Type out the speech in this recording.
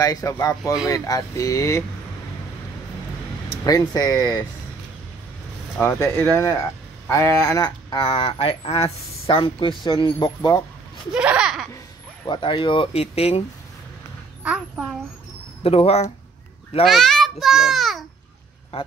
Slice of apple with Ate Princess. Oh, I ask some question, Bokbok. What are you eating? Apple. Tuduha. Loud. Apple.